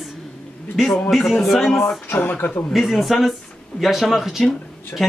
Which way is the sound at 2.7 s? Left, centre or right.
Centre.